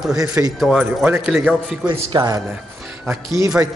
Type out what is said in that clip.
Para o refeitório, olha que legal que ficou a escada. Aqui vai